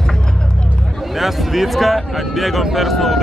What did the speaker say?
Mes su Vicka atbėgom personal.